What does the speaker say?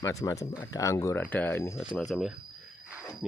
Macam-macam, ada anggur, ada ini macam-macam ya. Ini.